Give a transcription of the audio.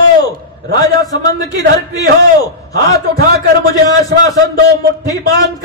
हो, राजसमंद की धरती हो, हाथ उठाकर मुझे आश्वासन दो, मुट्ठी बांध।